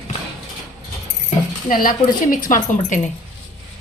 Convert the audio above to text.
ಇದನ್ನೆಲ್ಲ ಕುಡಿಸಿ ಮಿಕ್ಸ್ ಮಾಡ್ಕೊಂಡ್ಬಿಡ್ತೀನಿ.